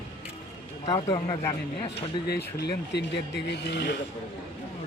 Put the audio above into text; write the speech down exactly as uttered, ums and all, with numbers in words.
তাও তো আমরা জানি না সঠিক। এই শুনলাম তিনটের দিকে যে।